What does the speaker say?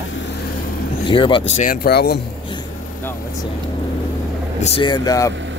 You hear about the sand problem? No, what's sand? The sand.